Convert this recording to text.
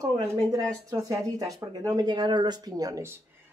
Con almendras troceaditas porque no me llegaron los piñones.